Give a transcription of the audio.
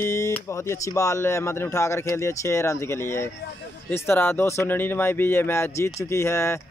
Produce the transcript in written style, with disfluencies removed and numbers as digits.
बहुत ही अच्छी बॉल अहमद ने उठाकर खेल दिया 6 रन के लिए। इस तरह 299 भी ये मैच जीत चुकी है।